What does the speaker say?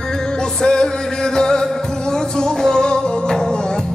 Bu sevgiden kurtulalım.